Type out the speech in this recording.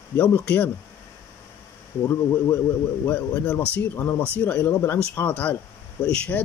بيوم القيامة، وأن المصير إلى رب العالمين سبحانه وتعالى، والإشهاد.